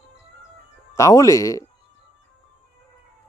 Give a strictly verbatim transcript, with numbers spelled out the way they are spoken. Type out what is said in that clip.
তাহলে।